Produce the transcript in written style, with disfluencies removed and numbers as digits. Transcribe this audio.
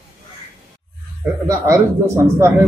अर्ज जो संस्था है।